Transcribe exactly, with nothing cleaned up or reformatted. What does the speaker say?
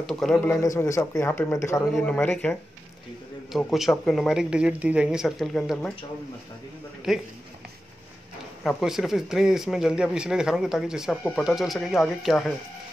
तो colour blindness में जैसे आपके यहाँ पे मैं दिखा रहा हूँ, ये न्यूमेरिक है, तो कुछ आपको न्यूमेरिक डिजिट दी जाएंगी सर्कल के अंदर में, ठीक। आपको सिर्फ इतनी इसमें जल्दी आप इसलिए दिखा रहा हूँ कि ताकि जिससे आपको पता चल सके कि आगे क्या है।